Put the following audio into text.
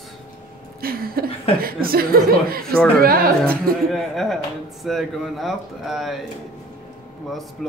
Shorter. Grew out. Yeah, it's growing out. I was.